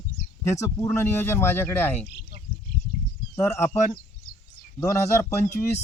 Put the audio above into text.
ह्याचं पूर्ण नियोजन माझ्याकडे आहे. तर आपण 2025.